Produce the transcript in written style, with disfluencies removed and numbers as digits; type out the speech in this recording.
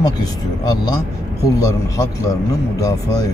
istiyor. Allah kulların haklarını müdafaa.